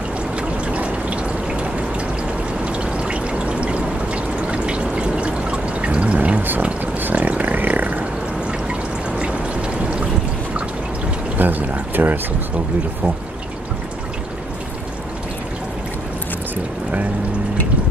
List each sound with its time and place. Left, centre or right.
0.4 s water: right
2.6 s pour: right
6.6 s a sound: right
7.0 s a sound: right
9.1 s pour: right
11.3 s pour: right